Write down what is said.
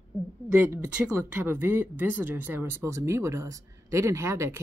The particular type of visitors that were supposed to meet with us, they didn't have that.